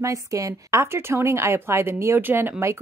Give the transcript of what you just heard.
My skin. After toning, I apply the Neogen Micro